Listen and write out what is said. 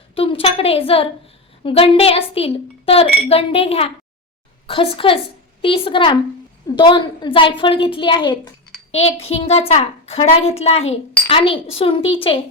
तुमच्याकडे जर गंडे असतील तर गंडे घ्या. खसखस 30 ग्राम, 2 जायफळ घेतली आहेत, 1 हिंगाचा खडा घेतला आहे आणि सुंठीचे.